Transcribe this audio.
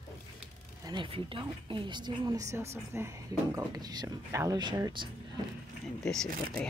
And if you don't and you still want to sell something, you can go get you some dollar shirts. And this is what they